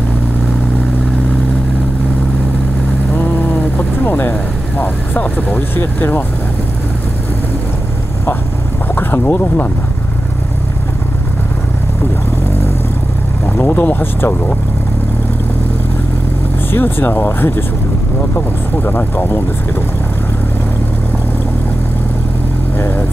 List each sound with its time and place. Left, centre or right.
3.7 s vehicle: left
5.8 s speech: left
8.9 s boat: left
13.7 s vehicle: left
16.7 s speech: left
22.8 s vehicle: left